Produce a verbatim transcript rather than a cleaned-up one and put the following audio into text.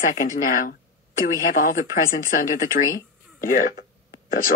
Second now. Do we have all the presents under the tree? Yep. That's